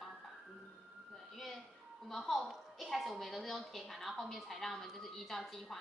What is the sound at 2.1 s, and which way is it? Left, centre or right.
A woman's voice, centre.